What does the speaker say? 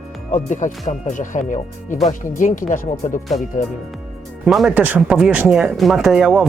oddychać w kamperze chemią. I właśnie dzięki naszemu produktowi to robimy. Mamy też powierzchnię materiałową.